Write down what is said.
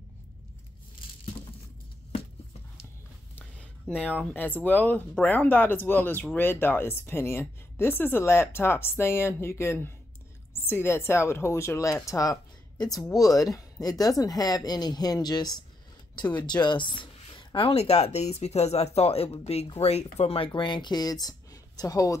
Now, as well, brown dot as well as red dot is Pinion. This is a laptop stand. You can see that's how it holds your laptop. It's wood. It doesn't have any hinges to adjust. I only got these because I thought it would be great for my grandkids to hold.